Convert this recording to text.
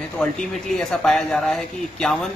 तो अल्टीमेटली ऐसा पाया जा रहा है कि 51।